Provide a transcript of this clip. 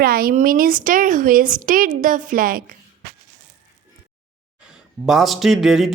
Prime Minister hoisted the flag. বাসটি দেরিতে।